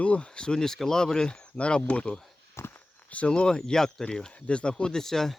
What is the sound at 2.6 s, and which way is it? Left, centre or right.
Walk, left.